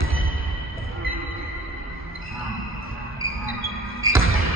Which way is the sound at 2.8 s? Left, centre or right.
Right.